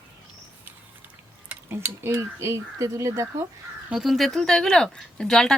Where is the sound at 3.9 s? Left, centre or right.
Centre.